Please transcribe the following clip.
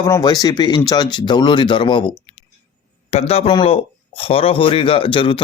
YCP incharge Davuluri Dorababu. పెద్దాపురంలో హోరాహోరీగా జరుగుతున్న.